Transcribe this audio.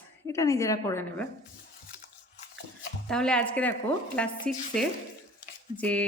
এটা নিজেরা করে নেবে। তাহলে আজকে দেখো ক্লাস সিক্সের যে